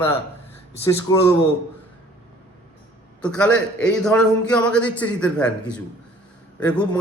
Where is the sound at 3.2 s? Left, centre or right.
Centre.